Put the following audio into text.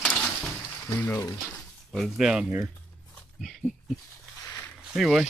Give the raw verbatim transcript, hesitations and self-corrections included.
Who knows? But it's down here. Anyway.